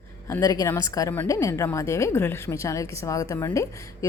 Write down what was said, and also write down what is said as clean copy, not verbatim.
అందరికీ నమస్కారం అండి. నేను రమాదేవి, గృహలక్ష్మి ఛానల్కి స్వాగతం అండి.